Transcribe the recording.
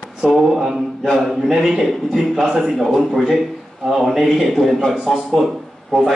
So yeah, you navigate between classes in your own project or navigate to Android source code provided.